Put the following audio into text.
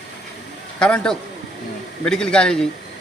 Current, medical college.